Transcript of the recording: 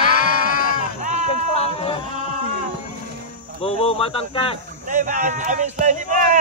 បូបូមកតាន់កា នេះមកឲ្យមានស្លេនេះមក។